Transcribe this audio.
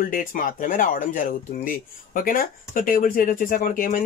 Dates మాత్రమే రావడం జరుగుతుంది. ఓకేనా? So tables date వచ్చేసాక మనకి ఏమైంది?